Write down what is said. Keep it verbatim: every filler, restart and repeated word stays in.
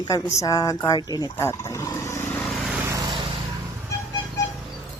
Kami sa garden ni tatay.